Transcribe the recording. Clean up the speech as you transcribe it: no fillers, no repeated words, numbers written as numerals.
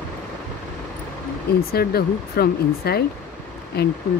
Insert the hook from inside and pull.